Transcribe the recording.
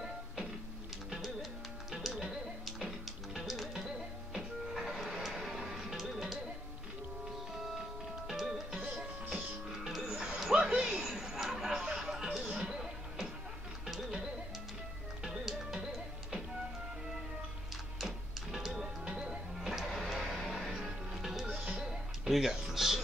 We got this.